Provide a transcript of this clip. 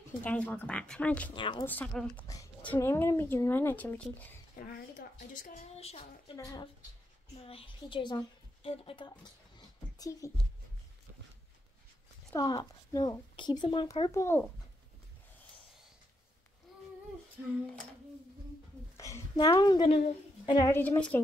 Hey guys, welcome back to my channel. So today I'm gonna be doing my nighttime routine, and I just got out of the shower and I have my PJs on and I got TV. Stop. No, keep them on purple. Now I'm gonna, and I already did my skin.